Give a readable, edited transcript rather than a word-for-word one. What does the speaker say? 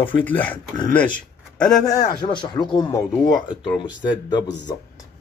رفيط لحم. ماشي. أنا بقى عشان اشرح لكم موضوع الترموستات ده بالظبط.